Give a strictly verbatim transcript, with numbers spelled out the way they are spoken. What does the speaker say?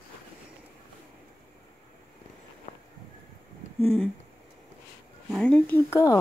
Hmm. Where did you go?